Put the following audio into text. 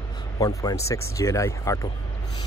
1.6 GLI auto.